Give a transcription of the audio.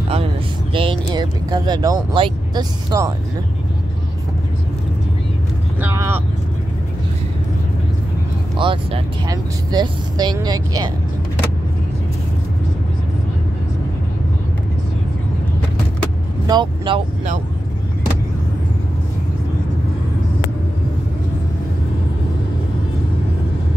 I'm gonna stay in here because I don't like the sun. No. Let's attempt this thing again. Nope, nope, nope.